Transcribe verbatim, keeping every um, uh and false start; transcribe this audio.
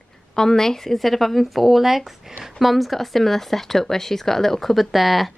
on this instead of having four legs. Mum's got a similar setup where she's got a little cupboard there.